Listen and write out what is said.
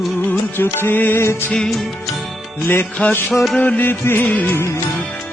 সূর্য খেয়েছি লেখা স্বরলিপি।